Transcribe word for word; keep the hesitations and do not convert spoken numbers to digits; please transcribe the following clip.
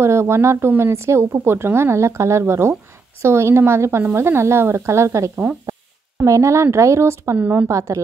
ஒரு one R two மினிட்ஸ்லேயே உப்பு போட்டுருங்க, நல்லா கலர் வரும். ஸோ இந்த மாதிரி பண்ணும்போது நல்லா ஒரு கலர் கிடைக்கும். நம்ம என்னெல்லாம் ட்ரை ரோஸ்ட் பண்ணணும்னு பார்த்துடலாம்.